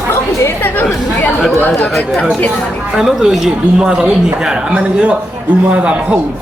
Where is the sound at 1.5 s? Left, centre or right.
Left.